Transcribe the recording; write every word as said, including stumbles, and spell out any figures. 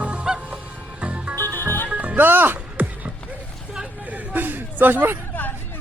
না, চশমা।